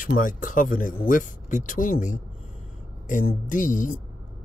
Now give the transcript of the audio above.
My covenant with between me and thee.